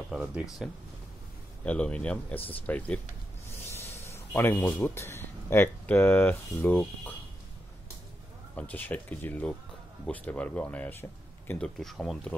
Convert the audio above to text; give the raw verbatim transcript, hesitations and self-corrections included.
আপনারা দেখছেন aluminium SS পাইপের, অনেক মজবুত। একটা লোক পঞ্চাশ ষাট কেজির লোক বসতে পারবে অনায়াসে, কিন্তু একটু সমান্তরাল।